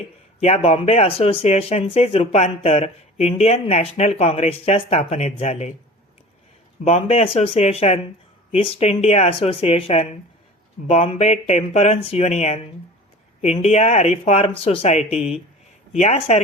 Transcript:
या बॉम्बे असोसिएशनचेच रूपांतर Indian national काँग्रेसच्या स्थापनेत झाले. Bombay Association, East India Association, Bombay Temperance Union, India Reform Society यासारख्या.